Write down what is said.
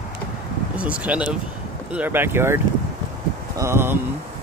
This is our backyard.